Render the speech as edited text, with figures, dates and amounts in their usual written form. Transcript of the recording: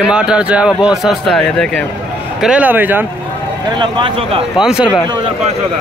टमाटर जो है वो बहुत सस्ता है, ये देखें। करेला भाईजान? करेला 500 का। 500 रुपये। 500 का।